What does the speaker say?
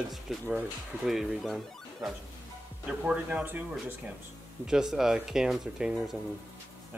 Were completely redone. Gotcha. They're ported now too, or just cams? Just cams, retainers, and